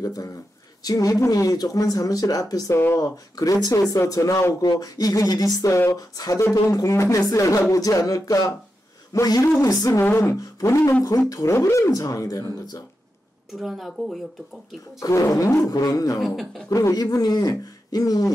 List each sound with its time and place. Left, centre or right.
0.0 s speech: left
2.7 s speech: left
3.0 s speech: left
4.6 s speech: left
6.1 s speech: left
9.9 s speech: left
13.5 s speech: centre
15.0 s speech: left
16.2 s speech: centre
16.6 s speech: left